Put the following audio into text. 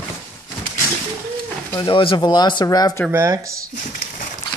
Oh no, it's a Velociraptor, Max.